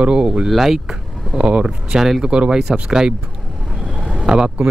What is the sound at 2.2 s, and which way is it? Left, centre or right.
Speech, centre.